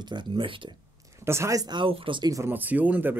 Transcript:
Werden möchte. Das heißt auch, dass Informationen der